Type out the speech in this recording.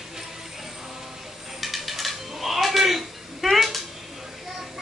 No mames.